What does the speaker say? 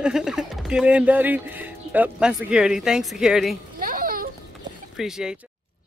Get in, Daddy. Oh, my security. Thanks, security. No. Appreciate you.